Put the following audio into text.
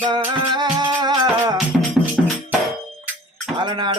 అలనాడు.